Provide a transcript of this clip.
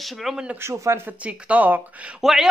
شبعوا منك شوفان في التيك توك. وعيا.